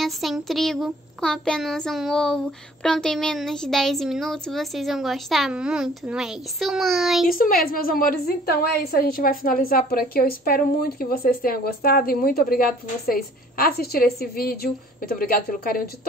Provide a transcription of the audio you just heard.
Sem trigo, com apenas um ovo, pronto em menos de 10 minutos. Vocês vão gostar muito, não é isso, mãe? Isso mesmo, meus amores. Então é isso, a gente vai finalizar por aqui. Eu espero muito que vocês tenham gostado e muito obrigado por vocês assistirem esse vídeo. Muito obrigado pelo carinho de todos.